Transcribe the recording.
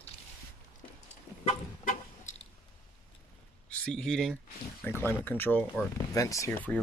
Seat heating and climate control, or vents here for your